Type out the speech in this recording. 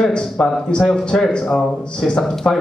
Church, but inside of church, she started to fight.